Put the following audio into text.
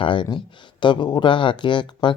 খায়নি। তবে ওরা আগে একবার।